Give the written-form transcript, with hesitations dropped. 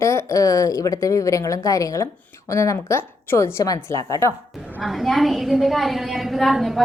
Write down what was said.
ഇവിടുത്തെ വിവരങ്ങളും കാര്യങ്ങളും ഒന്ന് നമുക്ക് ചോദിച്ച് മനസ്സിലാക്കാം കേട്ടോ. ഞാൻ ഇതിന്റെ കാര്യങ്ങൾ ഞാനിപ്പോൾ ഇത് അറിഞ്ഞപ്പോൾ.